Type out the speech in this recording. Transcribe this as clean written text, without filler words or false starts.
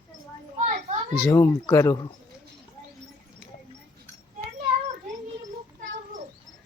Zoom કરું.